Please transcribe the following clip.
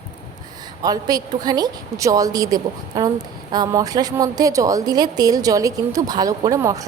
অল্প একটুখানি জল দিয়ে দেবো, কারণ মশলার মধ্যে জল দিলে তেল জলে কিন্তু ভালো করে মশলা।